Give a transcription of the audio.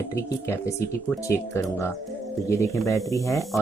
Battery की capacity को check करूंगा। तो ये देखें बैटरी है।